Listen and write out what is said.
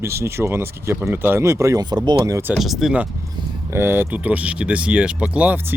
Більш нічого, наскільки я пам'ятаю. Ну і пройом фарбований, оця частина. Тут трошечки десь є шпакла в цій.